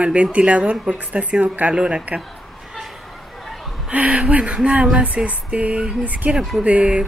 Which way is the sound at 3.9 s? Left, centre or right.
Right.